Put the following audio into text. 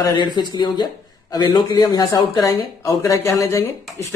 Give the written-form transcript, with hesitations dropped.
Red phase के लिए हो गया। अब येलो के लिए हम यहाँ से आउट कराएंगे, आउट करा के यहाँ ले जाएंगे।